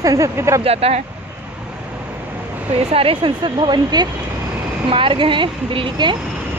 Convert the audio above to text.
संसद की तरफ जाता है। तो ये सारे संसद भवन के मार्ग हैं दिल्ली के।